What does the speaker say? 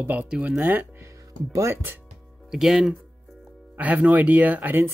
About doing that. But again, I have no idea. I didn't.